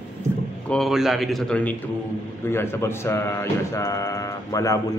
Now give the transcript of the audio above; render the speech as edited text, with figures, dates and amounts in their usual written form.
Corollary dun sa turning through, dun yan, about sa malabo.